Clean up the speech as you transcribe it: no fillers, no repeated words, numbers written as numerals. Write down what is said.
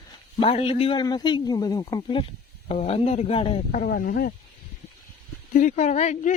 બહારની દિવાલમાં થઈ ગયું બધું કમ્પ્લીટ. હવે અંદર ગાળે કરવાનું છે. જરીક વાર વાઈટ જોઈ.